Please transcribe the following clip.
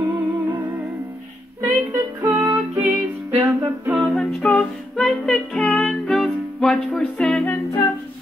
Make the cookies, fill the punch bowl, light the candles, watch for Santa.